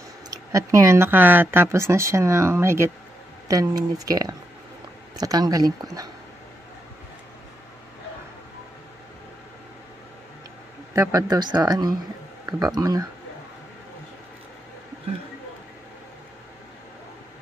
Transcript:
At ngayon, nakatapos na siya ng mahigit 10 minutes kaya tatanggalin ko na. Dapat daw sa ano, gaba mo na.